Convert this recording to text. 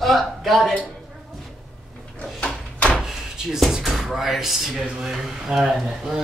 Got it. Jesus Christ. See you guys later. All right, man.